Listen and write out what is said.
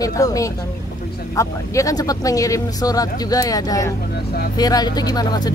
Tami, apa, dia kan sempat mengirim surat juga ya dan viral itu gimana maksud?